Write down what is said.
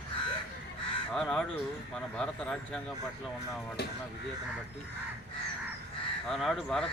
ఆనాడు మన భారత రాజ్యాంగం పట్ల ఉన్న వాళ్ళకున్న విధేయతను బట్టి ఆనాడు భారత.